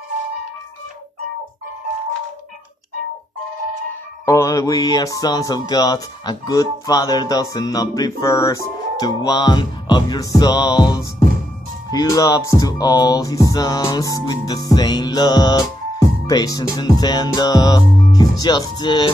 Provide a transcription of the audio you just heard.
All we are sons of God. A good father does not prefer to one of your souls. He loves to all his sons with the same love, patience and tender. His justice.